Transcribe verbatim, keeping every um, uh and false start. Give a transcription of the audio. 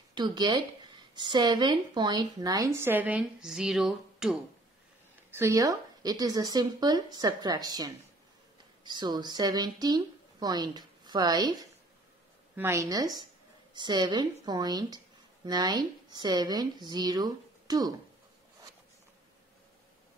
to get seven point nine seven zero two. So here it is a simple subtraction. So seventeen point five minus seven point nine seven zero two.